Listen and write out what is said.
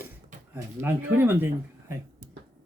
아유, 난 소리만 되니까. 아유.